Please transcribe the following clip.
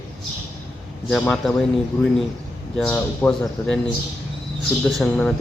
ज्या माता बहिणी, गृहिणी ज्या उपवास धरतात त्यांनी शुद्ध शेंगदाणा.